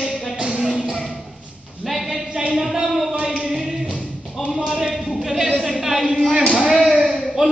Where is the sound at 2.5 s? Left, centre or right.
Centre.